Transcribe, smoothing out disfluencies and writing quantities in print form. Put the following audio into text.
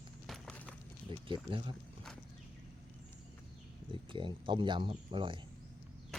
ได้เก็บแล้วครับ ได้แกงต้มยำครับ อร่อย